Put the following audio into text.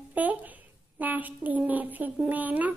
पे लास्ट दिन है। फिर मैं ना।